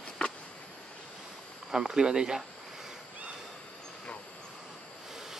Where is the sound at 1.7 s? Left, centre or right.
Centre.